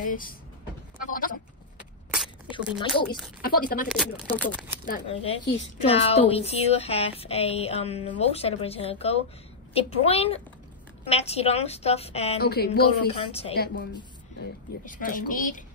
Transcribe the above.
It will be nice. Oh, I thought it's the Manchester John Stones. That Okay. He's John Now we Stones. do have a Wolves celebrating a goal. De Bruyne, Matty Longstaff, and N'Golo Okay, Wolf is Kante. that one. Yeah, It's not just go. indeed.